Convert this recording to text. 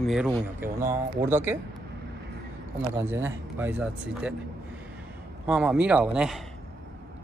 見えるんやけどな。俺だけこんな感じでね、バイザーついて。まあまあ、ミラーはね。